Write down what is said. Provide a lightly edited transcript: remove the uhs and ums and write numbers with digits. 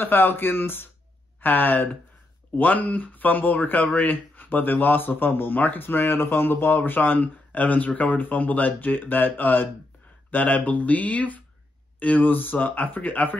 The Falcons had one fumble recovery, but they lost the fumble. Marcus Mariota fumbled the ball. Rashaan Evans recovered the fumble that I believe it was I forget.